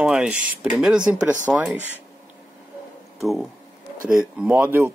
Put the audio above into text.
As primeiras impressões do Model.